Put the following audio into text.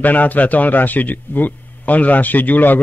Átvette Andrássy Gyula.